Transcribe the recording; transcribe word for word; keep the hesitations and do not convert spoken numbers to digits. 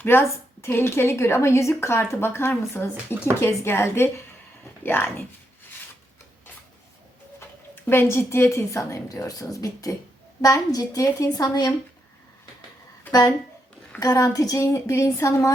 Biraz tehlikeli görünüyor ama yüzük kartı bakar mısınız? İki kez geldi. Yani ben ciddiyet insanıyım diyorsunuz. Bitti. Ben ciddiyet insanıyım. Ben garantici bir insanım.